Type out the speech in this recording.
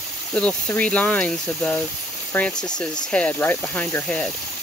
Little three lines above Frances's head, right behind her head.